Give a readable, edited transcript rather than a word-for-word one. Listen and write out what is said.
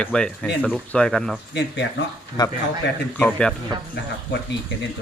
ไว้ให้สรุปซอยกันเนาะ เน้น8เนาะ ครับ เอา8เต็มๆ เข้า8ครับ นะครับงวดนี้จะเน้นตัว